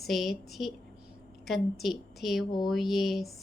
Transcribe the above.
Kañci devo ye.